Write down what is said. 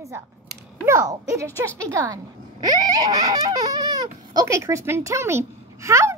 Is up. No, it has just begun. Okay, Crispin, tell me, how